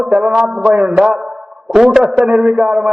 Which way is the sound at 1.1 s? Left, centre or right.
Centre.